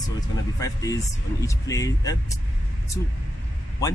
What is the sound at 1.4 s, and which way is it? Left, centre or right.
Speech, centre.